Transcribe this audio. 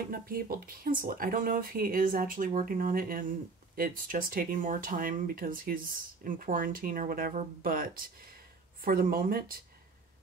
Not be able to cancel it. I don't know if he is actually working on it and it's just taking more time because he's in quarantine or whatever, but for the moment,